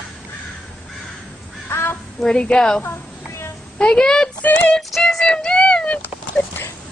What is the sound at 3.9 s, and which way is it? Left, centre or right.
Speech, centre.